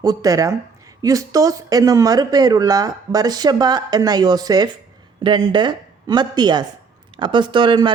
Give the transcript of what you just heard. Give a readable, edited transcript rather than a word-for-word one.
ഉത്തരം: യുസ്തോസ് എന്ന് മറുപേരുള്ള ബർശബ എന്ന യോസേഫ്. 2. മത്തിയാസ്. അപ്പസ്തോലന്മാർ.